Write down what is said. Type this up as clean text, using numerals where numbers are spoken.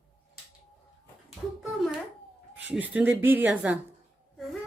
Kupa mı? Şu üstünde bir yazan. Hı.